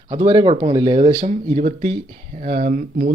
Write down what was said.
അതുവരെ കുഴപ്പങ്ങളില്ല. ഏകദേശം 23.